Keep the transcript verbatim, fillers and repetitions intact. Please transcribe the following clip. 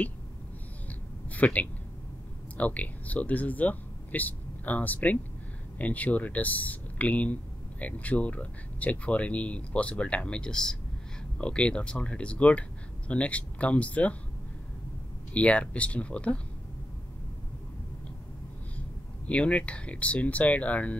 Fitting. Okay, so this is the uh, spring. Ensure it is clean, ensure check for any possible damages. Okay, that's all, it is good. So next comes the air piston for the unit. It's inside, and